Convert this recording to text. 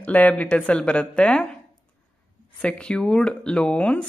ಲಯಬಿಲಿಟೀಸಲ್ಲಿ ಬರುತ್ತೆ secured loans.